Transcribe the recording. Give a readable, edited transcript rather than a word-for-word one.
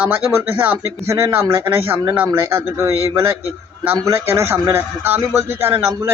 আমাকে বলতেছে আপনি পিছনে নাম লেখা নাই, সামনে নাম লেখা, তো এইগুলা নামগুলো কেন সামনে রাখছেন? আমি বলতে চাই না নামগুলো।